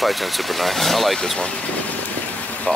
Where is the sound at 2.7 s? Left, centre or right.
Left.